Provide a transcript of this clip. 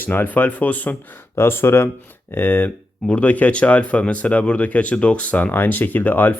Alfa alfa olsun. Daha sonra buradaki açı alfa, mesela buradaki açı 90. Aynı şekilde alfa.